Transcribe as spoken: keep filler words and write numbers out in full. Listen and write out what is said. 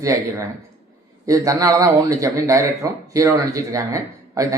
ஆக்கிடுறாங்க. இது தன்னால் தான் ஓடுனுச்சு அப்படின்னு டைரக்டரும் ஹீரோவும் நினச்சிட்டு இருக்காங்க. அது.